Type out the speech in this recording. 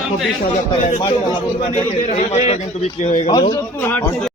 20,000 টাকায়। মাশাআল্লাহ বন্ধুরা, দেখেন, এই মাত্র কিন্তু বিক্রি হয়ে গেল। হযরতপুর হাট থেকে।